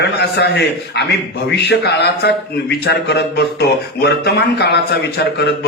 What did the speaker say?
असं आहे, आम्ही भविष्य काळाचा विचार करत बसतो, वर्तमान काळाचा विचार करत.